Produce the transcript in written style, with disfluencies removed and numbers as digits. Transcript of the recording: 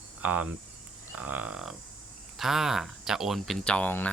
ถ้าจะโอนเป็นจองนะ